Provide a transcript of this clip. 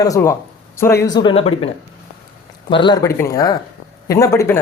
என்ன சொல்லுவான்? சூரா யூசுப் என்ன படிப்பின? வரலாறு படிப்பினையா? என்ன படிப்பின?